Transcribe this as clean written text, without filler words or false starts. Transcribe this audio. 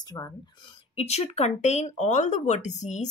One, it should contain all the vertices.